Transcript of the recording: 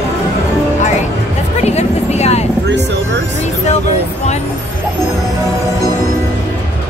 All right, that's pretty good because we got three silvers. Three silvers, one.